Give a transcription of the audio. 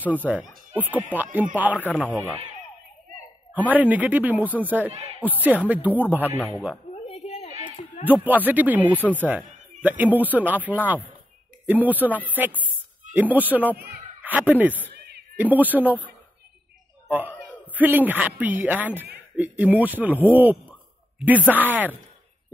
है उसको एम्पावर करना होगा। हमारे नेगेटिव इमोशंस है उससे हमें दूर भागना होगा। जो पॉजिटिव इमोशंस है, the emotion of love, emotion of sex, emotion of happiness, emotion of feeling happy and emotional hope, desire.